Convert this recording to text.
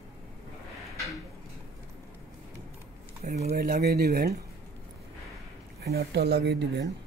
এইভাবে লাগিয়ে দিবেন, এই নাটটা লাগিয়ে দিবেন।